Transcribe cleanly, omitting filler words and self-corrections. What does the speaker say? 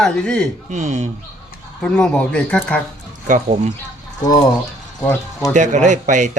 อยู่ดิ เพิ่นมาบอกเลขคัก ครับผม ๆ ก็ แต่ก็เลยไป